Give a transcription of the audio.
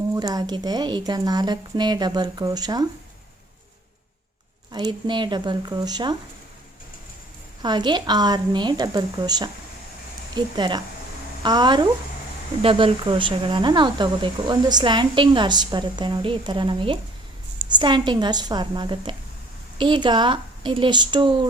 ಮೂರಾಗಿದೆ. ಈಗ ನಾಲ್ಕನೇ double crochet, ಐದನೇ ಡಬಲ್ ಕ್ರೋಶ, ಹಾಗೆ ಆರನೇ ಡಬಲ್ ಕ್ರೋಶ. ಈ ಥರ ಆರು ಡಬಲ್ ಕ್ರೋಶಗಳನ್ನು ನಾವು ತಗೋಬೇಕು. ಒಂದು ಸ್ಲ್ಯಾಂಟಿಂಗ್ ಆರ್ಚ್ ಬರುತ್ತೆ ನೋಡಿ, ಈ ಥರ ನಮಗೆ slanting arch form ಆಗುತ್ತೆ. ಈಗ ಇಲ್ಲೆಷ್ಟು